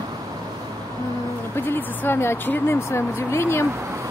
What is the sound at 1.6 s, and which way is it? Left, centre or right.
Speech, left.